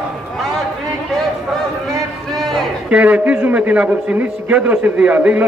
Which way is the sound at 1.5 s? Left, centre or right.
Centre.